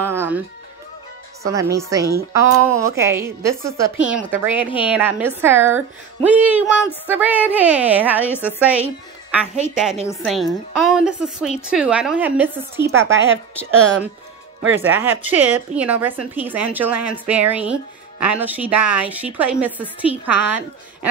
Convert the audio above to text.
So let me see. Oh, okay. This is the pin with the redhead. I miss her. We want the redhead. How I used to say. I hate that new scene. Oh, and this is sweet too. I don't have Mrs. Teapot, but I have, where is it? I have Chip, you know, rest in peace, Angela Lansbury. I know she died. She played Mrs. Teapot. And